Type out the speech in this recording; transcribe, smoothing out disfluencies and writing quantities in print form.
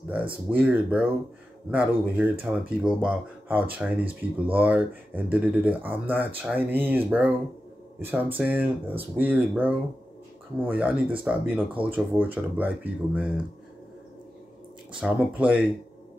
That's weird, bro. Not over here telling people about how Chinese people are and da da da da. I'm not Chinese, bro. You see what I'm saying? That's weird, bro. Come on, y'all need to stop being a culture vulture to black people, man. So I'm gonna play.